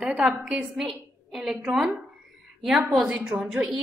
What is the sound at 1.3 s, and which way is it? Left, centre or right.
Speech, centre.